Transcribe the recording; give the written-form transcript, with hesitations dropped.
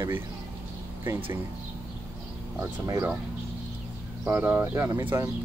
Maybe painting our tomato. But yeah, in the meantime,